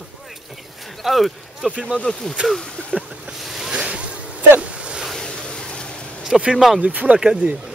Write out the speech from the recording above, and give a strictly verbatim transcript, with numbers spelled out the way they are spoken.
Ah, sto filmando tutto. Fermo. Sto filmando in Full H D.